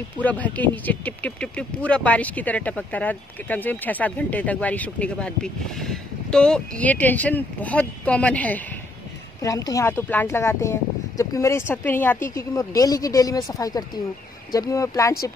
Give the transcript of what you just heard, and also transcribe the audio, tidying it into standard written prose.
पूरा भर के नीचे tip tip tip tip पूरा बारिश की तरह टपकता रहा, कम से कम 6-7 घंटे तक बारिश रुकने के बाद भी। तो ये टेंशन बहुत कॉमन है। फिर हम तो यहाँ तो प्लांट लगाते हैं, जबकि मेरे इस छत पे नहीं आती क्योंकि मैं डेली की डेली मैं सफाई करती हूँ। जब भी मैं प्लांट शिफ्ट।